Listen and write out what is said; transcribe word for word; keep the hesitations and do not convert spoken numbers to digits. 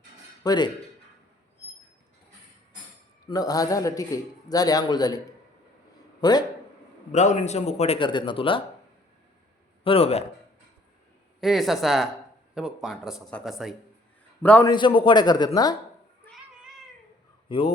होय रे. न हा झालं, ठीक आहे, झाले आंघोळ झाले. होय, ब्राऊन आणि शंभू खोडे करतात ना तुला? होय रे बाब्या. ए ससा, हे बघ पांढरा ससा कसा आहे. ब्राऊन आणि शंभू खोड्या करतात ना? यो.